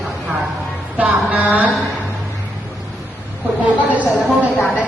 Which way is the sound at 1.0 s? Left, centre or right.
Right.